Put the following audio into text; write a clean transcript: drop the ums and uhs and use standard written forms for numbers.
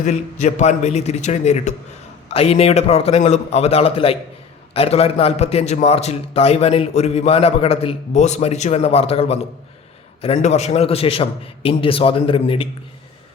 യുദ്ധത്തിൽ ജപ്പാൻ വലിയ തിരിച്ചടി നേരിട്ടു. INAയുടെ പ്രവർത്തനങ്ങളും അവതാളത്തിലായി. 1945 മാർച്ചിൽ തായ്വാനിൽ ഒരു വിമാനാപകടത്തിൽ ബോസ് മരിച്ചുവെന്ന വാർത്തകൾ വന്നു. 2 വർഷങ്ങൾക്ക് ശേഷം ഇന്ത്യ സ്വാതന്ത്ര്യം നേടി.